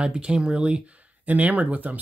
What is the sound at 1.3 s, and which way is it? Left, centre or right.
Speech, right.